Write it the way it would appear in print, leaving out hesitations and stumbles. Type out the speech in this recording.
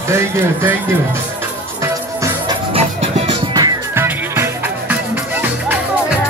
Thank you, thank you.